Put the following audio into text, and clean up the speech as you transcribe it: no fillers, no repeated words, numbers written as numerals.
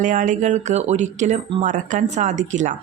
മലയാളികൾക്ക് ഒരിക്കലും മറക്കാൻ സാധിക്കില്ല.